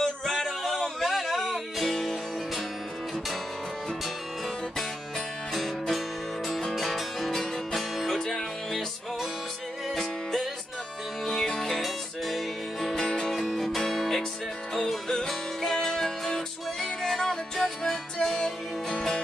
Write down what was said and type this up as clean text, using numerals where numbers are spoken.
Right on me. Go down, Miss Moses, there's nothing you can say except old Luke, and Luke's waiting on a judgment day.